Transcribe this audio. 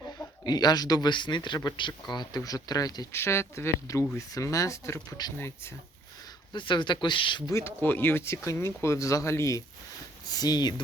І аж до весни треба чекати. Вже третя четверть, другий семестр почнеться. Це так ось швидко, і оці канікули взагалі. Ці.